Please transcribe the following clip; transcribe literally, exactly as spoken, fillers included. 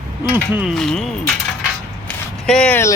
อื้อหือ เท่เลย.